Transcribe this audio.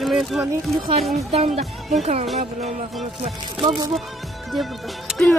Unutmayın. Yuxarıdan da bunun kanalına abunə olmağı unutmayın. Baba, bu de burada. Bilmirəm.